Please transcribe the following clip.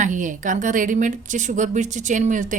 नाही आहे, कारण का रेडीमेडची शुगर बीटची चेन मिळते.